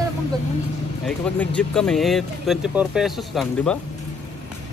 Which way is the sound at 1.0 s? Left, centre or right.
Centre.